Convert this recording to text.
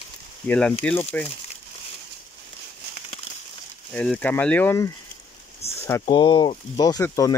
Y el antílope. El camaleón sacó 12 toneladas.